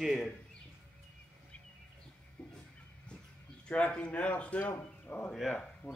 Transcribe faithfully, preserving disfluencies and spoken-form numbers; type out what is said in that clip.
Shed. It's tracking now still? Oh yeah.